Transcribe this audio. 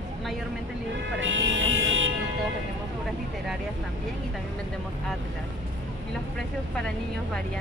Mayormente libros para niños, libros chiquitos, vendemos obras literarias también y también vendemos atlas. Y los precios para niños varían.